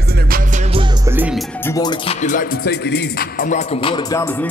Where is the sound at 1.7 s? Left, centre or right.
Centre.